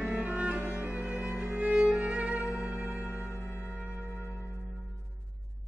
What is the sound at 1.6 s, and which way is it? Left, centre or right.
Violin, right.